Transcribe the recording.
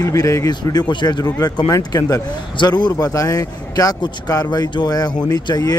भी रहेगी, इस वीडियो को शेयर जरूर करें, कमेंट के अंदर ज़रूर बताएं क्या कुछ कार्रवाई जो है होनी चाहिए।